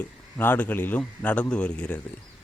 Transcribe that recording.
நாடுகளிலும் நடந்து வருகிறது.